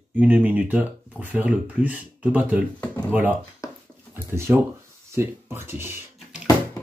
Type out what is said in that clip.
Une minute pour faire le plus de battles. Voilà. Attention, c'est parti.